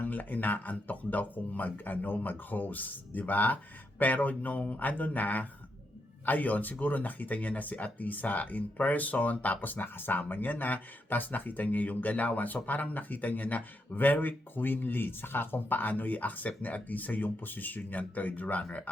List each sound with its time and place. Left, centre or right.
0.0 s speech: left